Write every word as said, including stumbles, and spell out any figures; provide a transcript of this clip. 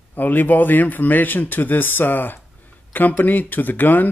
I'll leave all the information to this uh, company, to the gun.